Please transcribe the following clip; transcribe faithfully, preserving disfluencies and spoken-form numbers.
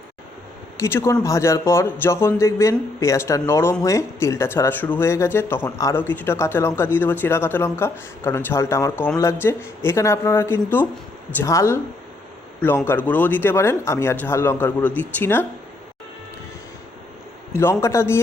কিছুক্ষণ ভাজার পর যখন দেখবেন পেঁয়াজটা নরম হয়ে তেলটা ছাড়া শুরু হয়ে গেছে, তখন আরও কিছুটা কাঁচা লঙ্কা দিয়ে দেবো, চেরা কাঁচা লঙ্কা, কারণ ঝালটা আমার কম লাগছে। এখানে আপনারা কিন্তু ঝাল লঙ্কার গুঁড়োও দিতে পারেন, আমি আর ঝাল লঙ্কার গুঁড়ো দিচ্ছি না। লঙ্কাটা দিয়ে।